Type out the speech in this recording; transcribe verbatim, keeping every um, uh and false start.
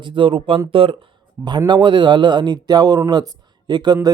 रूपांतर भांडणामध्ये झालं आणि त्यावरूनच एकंदरीत.